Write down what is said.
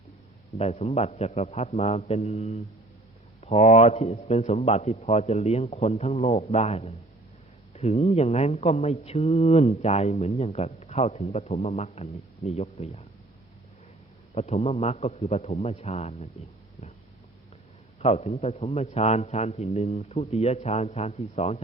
ได้สมบัติจักรพรรดิมาเป็น พอที่เป็นสมบัติที่พอจะเลี้ยงคนทั้งโลกได้เลย ถึงอย่างนั้นก็ไม่ชื่นใจเหมือนอย่างกับเข้าถึงปฐมมรรคอันนี้นี่ยกตัวอย่าง ปฐมมรรคก็คือปฐมฌานนั่นเองนะ เข้าถึงปฐมฌานฌานที่หนึ่งทุติยฌานฌานที่สอง